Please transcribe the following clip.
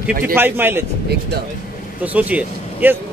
55 mileage एकदम। तो सोचिए ये।